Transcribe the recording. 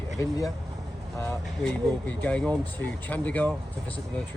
Of India. We will be going on to Chandigarh to visit the military.